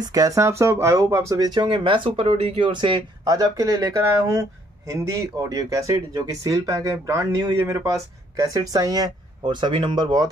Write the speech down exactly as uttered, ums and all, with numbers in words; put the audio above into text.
कैसे हैं आप सब? I hope आप सभी अच्छे होंगे। मैं सुपर ऑडियो की ओर से आज आपके लिए लेकर आया हूँ हिंदी ऑडियो कैसेट, जो कि सील पैक है, ब्रांड न्यू। ये मेरे पास कैसेट्स आई हैं और सभी नंबर बहुत।